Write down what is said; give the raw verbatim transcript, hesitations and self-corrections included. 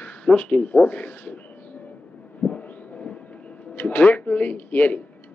Most important thing. Directly hearing.